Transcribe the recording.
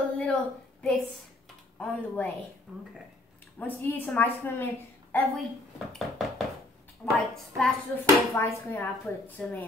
Little bits on the way. Okay. Once you eat some ice cream, in every like spatula full of ice cream, I put some in.